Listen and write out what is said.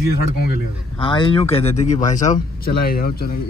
सड़कों के लिए। हाँ ये यूँ कह देते कि भाई साहब चलाए जाओ चलाए।